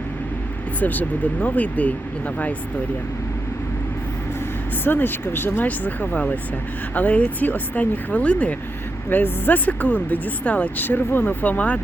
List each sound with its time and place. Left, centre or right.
0.8 s speech: left
4.8 s speech: left
9.0 s speech: left
10.8 s speech: left